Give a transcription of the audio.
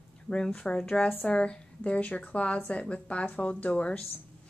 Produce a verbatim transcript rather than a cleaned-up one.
Room for a dresser. There's your closet with bifold doors.